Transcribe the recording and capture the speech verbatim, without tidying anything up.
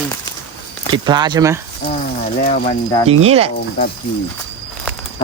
ผิดพลาดใช่ไหม อ่าแล้วมันดัน อย่างนี้แหละ ตรงกับที่